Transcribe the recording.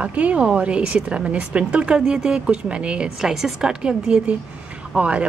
के और इसी तरह मैंने स्प्रिंकल कर दिए थे, कुछ मैंने स्लाइसेस काट के रख दिए थे। और।